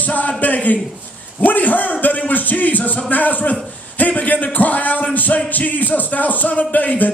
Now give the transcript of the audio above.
Side begging. When he heard that it was Jesus of Nazareth, he began to cry out and say, "Jesus, thou Son of David,